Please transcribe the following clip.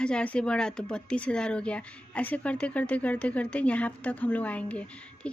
हज़ार से बढ़ा तो 32,000 हो गया। ऐसे करते करते करते करते यहाँ तक हम लोग आएंगे, ठीक।